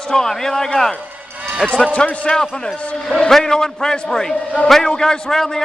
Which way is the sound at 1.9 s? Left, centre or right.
Left.